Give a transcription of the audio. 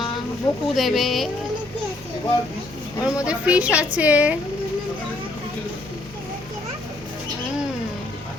বকু দেবে। ওর মধ্যে ফিশ আছে।